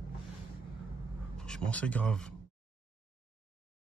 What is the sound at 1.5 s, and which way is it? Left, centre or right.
Speech, centre.